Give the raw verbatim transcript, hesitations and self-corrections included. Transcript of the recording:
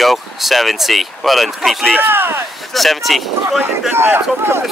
Go, seventy. Well done, Pete Leake. seventy.